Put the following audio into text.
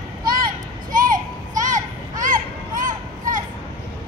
5, 6, 7, 8, 9, 10।